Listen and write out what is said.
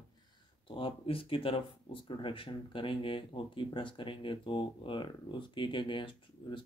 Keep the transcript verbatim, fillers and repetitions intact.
तो आप इसकी तरफ उसको डायरेक्शन करेंगे और की प्रेस करेंगे तो उस की के अगेंस्ट।